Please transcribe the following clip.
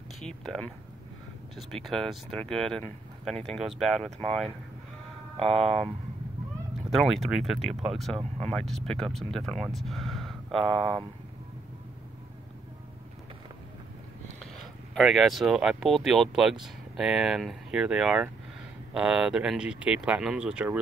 Keep them just because they're good, and if anything goes bad with mine, but they're only $3.50 a plug, so I might just pick up some different ones. Alright guys, so I pulled the old plugs and here they are. They're NGK Platinums, which are